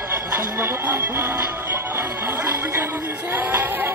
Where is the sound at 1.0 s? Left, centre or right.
Right.